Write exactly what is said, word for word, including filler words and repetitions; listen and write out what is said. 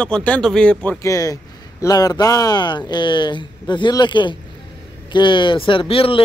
Contento, fíjese, porque la verdad, eh, decirle que, que servirle.